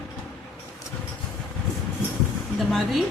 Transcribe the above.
இந்த மாதிரி.